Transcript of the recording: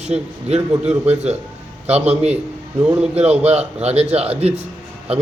1.5 कोटी रुपयाचं काम आम्ही निवडणुकीला उभा राहण्याच्या आधीच. आम्ही.